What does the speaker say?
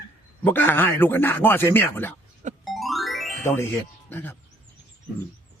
บ่กล้าฮ้ายลูกก็หน้างอใส่เมียพุ้นแหล้ว ต้องได้เฮ็ดนะครับ